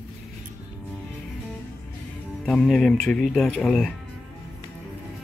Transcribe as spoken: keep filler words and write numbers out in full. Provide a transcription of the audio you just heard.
Tam nie wiem, czy widać, ale